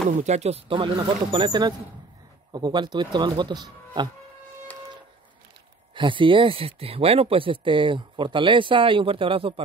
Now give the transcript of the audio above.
Muchachos, tómale una foto con este, Nancy. ¿O con cuál estuviste tomando fotos? Ah. Así es, bueno, pues fortaleza y un fuerte abrazo para